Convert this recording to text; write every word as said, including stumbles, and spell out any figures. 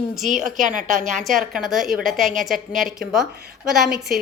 ഇഞ്ചി ഒക്കെയാണ് കേട്ടോ ഞാൻ ചേർക്കണത് ഇവിടെ തേങ്ങ ചട്നി അരയ്ക്കുമ്പോൾ. അപ്പോൾ അതാ മിക്സിയിൽ.